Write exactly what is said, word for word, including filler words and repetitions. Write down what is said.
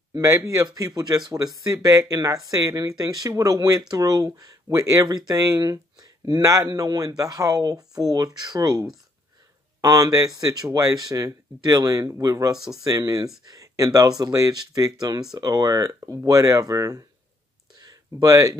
Maybe if people just would have sit back and not said anything, she would have went through with everything, not knowing the whole full truth on that situation dealing with Russell Simmons and those alleged victims or whatever. But